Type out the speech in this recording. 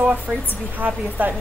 Afraid to be happy if that